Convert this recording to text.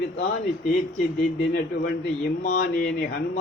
జీవితాన్ని తీర్చిదిద్దినటువంటి ఇమ్మానేని.